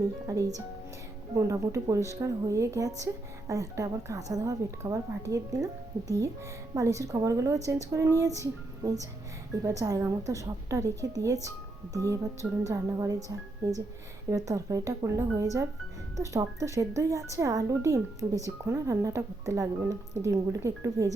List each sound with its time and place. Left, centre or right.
0.3 s a woman's voice: right